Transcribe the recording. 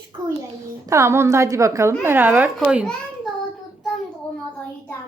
Koyayım. Tamam, onu da hadi bakalım beraber koyun. Ben de tuttum onu da.